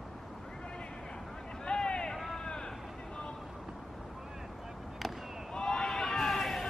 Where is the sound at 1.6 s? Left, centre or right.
Left.